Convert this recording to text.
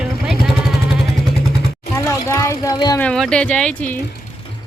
Bye bye. હાલો guys, હવે અમે મોઢે જાય છીએ.